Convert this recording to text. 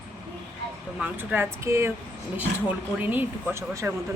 তো মাংসটা আজকে বেশি ঝোল করিনি, একটু কষা কষার মতন।